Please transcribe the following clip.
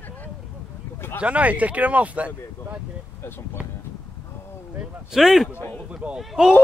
Do you know you're taking him off then? At some point, yeah. See? Lovely ball. Oh!